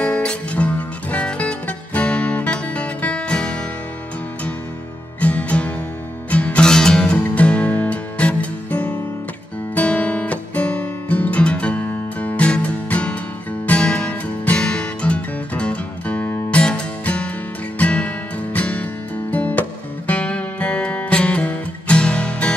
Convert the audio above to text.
(no speech)